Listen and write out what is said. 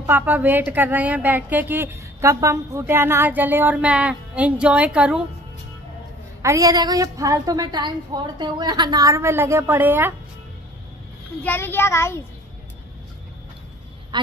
पापा वेट कर रहे हैं बैठ के कि कब बम फूटे, अनार जले और मैं एंजॉय करूं। अरे ये देखो, ये फालतू में टाइम फोड़ते हुए अनार में लगे पड़े हैं। जल गया गाइस।